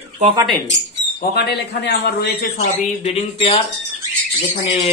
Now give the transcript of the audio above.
cockatiel এখানে আমার রয়েছে সবই ব্রিডিং পেয়ার, যেখানে